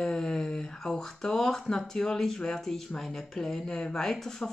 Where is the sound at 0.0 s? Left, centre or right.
Centre.